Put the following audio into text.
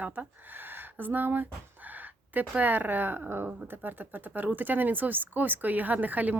З нами. Тепер у Тетяни Мінцовської, Ганни Халімон.